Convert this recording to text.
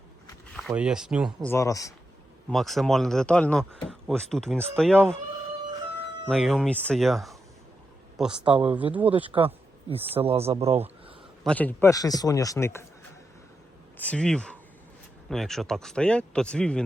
Поясню зараз максимально детально. Ось тут він стояв. На його місце я поставив відводочка, із села забрав. Значить, перший соняшник цвів, ну, якщо так стоять, то цвів він.